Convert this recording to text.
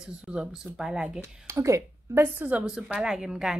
Uzobe usubhala-ke. Okay, bese uzobe usubhala-ke mngani.